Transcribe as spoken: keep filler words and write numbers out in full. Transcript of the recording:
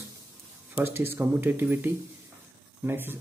First is commutativity, next is